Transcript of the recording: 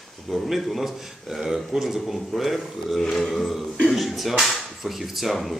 Тобто, розумієте, у нас кожен законопроект пишеться фахівцями.